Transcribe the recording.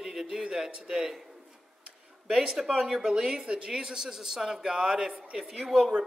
To do that today. Based upon your belief that Jesus is the Son of God, if you will